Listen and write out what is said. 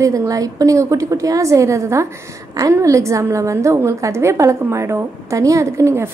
புரியுதுங்களா? இப்போ நீங்கள் குட்டி குட்டியாக செய்கிறது தான் ஆனுவல் எக்ஸாமில் வந்து உங்களுக்கு அதுவே பழக்கமாயிடும். தனியாக அதுக்கு நீங்கள்.